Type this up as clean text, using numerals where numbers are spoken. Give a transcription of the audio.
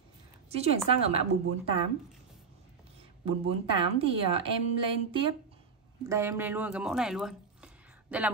Di chuyển sang ở mã 448. 448 thì em lên tiếp. Đây em lên luôn cái mẫu này luôn. Đây là.